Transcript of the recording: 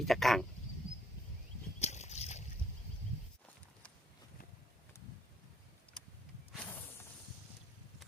มีแต่ก้าง